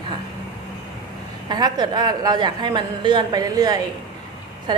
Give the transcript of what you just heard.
ค่ะ แต่ถ้าเกิดว่าเราอยากให้มันเลื่อนไปเรื่อยๆ แส